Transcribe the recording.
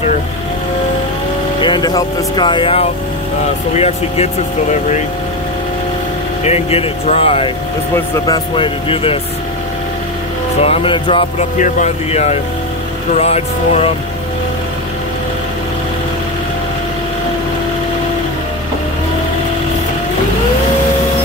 And to help this guy out, so he actually gets his delivery and get it dry. This was the best way to do this. So I'm gonna drop it up here by the garage for him.